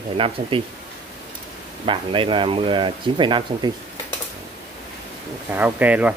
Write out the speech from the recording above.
cm. Bản đây là 19,5 cm. Khá ok luôn.